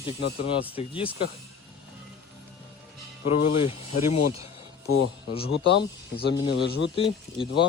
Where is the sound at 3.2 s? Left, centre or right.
Left.